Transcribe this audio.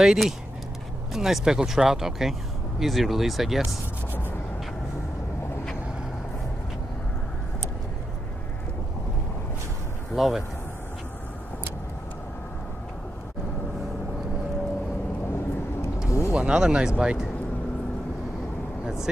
Lady, nice speckled trout. Okay, easy release, I guess. Love it. Ooh, another nice bite. Let's see.